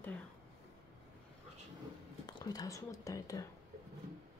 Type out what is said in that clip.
네. 거의 다 숨었다, 애들.